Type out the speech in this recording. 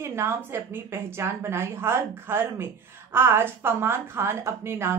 नाम से अपनी पहचान बनाई। हर घर में आज फहमान खान अपने नाम।